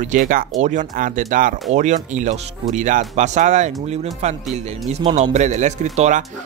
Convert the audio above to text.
Llega Orion and the Dark, Orion y la Oscuridad, basada en un libro infantil del mismo nombre de la escritora.